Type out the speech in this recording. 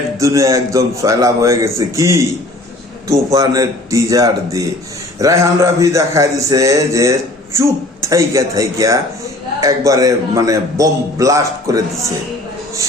দুনিয়া একদম সয়লাব হয়ে গেছে কি তুফানের টিজার দিয়ে। রায়হান রাফি দেখায় দিছে যে চুপ থাইকা থাইকা একবারে মানে বোম ব্লাস্ট করে দিছে।